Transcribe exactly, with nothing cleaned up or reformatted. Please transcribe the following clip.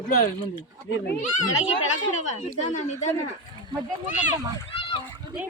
ನಿಧಾನ ನಿಧಾನ.